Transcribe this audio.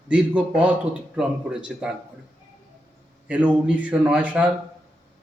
দীর্ঘ পথ অতিক্রম করেছে। তারপরে এলো 1909 সাল।